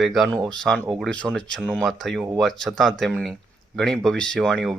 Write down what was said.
વેગાનું અવસાન 1996માં થયું હોવા છતાં તેમની ઘણી ભવિષ્યવાણીઓ.